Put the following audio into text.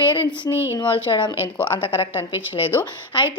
పేరెంట్స్ని ఇన్వాల్వ్ చేయడం ఎందుకో అంత కరెక్ట్ అనిపించలేదు. అయితే.